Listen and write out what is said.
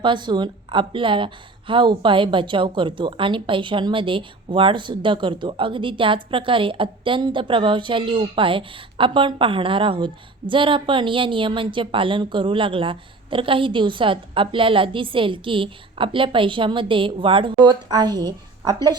पासून आपला हा उपाय बचाव करतो आणि पैशांमध्ये वाढसुद्धा करतो. अगदी त्याच प्रकारे अत्यंत प्रभावशाली उपाय आपण पाहणार आहोत. जर आपण या नियमांचे पालन करू लागला तर काही दिवसात आपल्याला दिसेल की आपल्या पैशामध्ये वाढ होत आहे. आपल्या.